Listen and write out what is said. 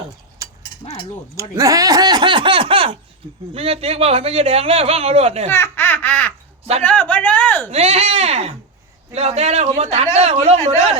มาโลดบ่ได้ แน่ ไม่ใช่ติ๊กบอกให้ไม่ใช่แดงแล้วฟังเอาโลดเนี่ย บ่เด้อบ่เด้อ นี่แล้วแต่แล้วก็บ่ตัดเด้อบ่ลงโลดเด้อ